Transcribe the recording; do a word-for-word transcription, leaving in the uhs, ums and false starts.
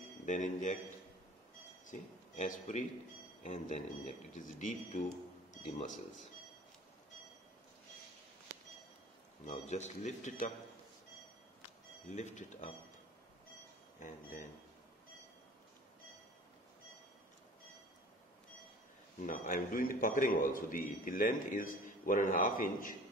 Then inject. See, aspirate and then inject. It is deep to the muscles. Now just lift it up, lift it up, and then now I am doing the puckering also. The, the length is one and a half inch.